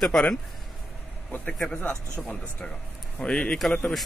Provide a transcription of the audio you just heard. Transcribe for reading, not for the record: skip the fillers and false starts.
পারেন। প্রত্যেকটা পেছনে 850 টাকা। এই কালারটা বেশ।